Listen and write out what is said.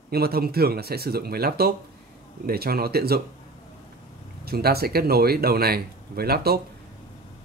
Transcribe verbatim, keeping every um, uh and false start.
Nhưng mà thông thường là sẽ sử dụng với laptop để cho nó tiện dụng. Chúng ta sẽ kết nối đầu này với laptop.